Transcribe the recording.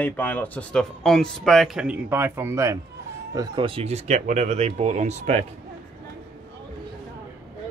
They buy lots of stuff on spec and you can buy from them. But of course you just get whatever they bought on spec.